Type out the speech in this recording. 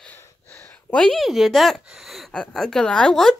Why do you do that? Because I want.